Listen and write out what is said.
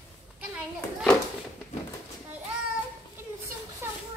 Cái này nữa. Trời ơi, cái này siêu.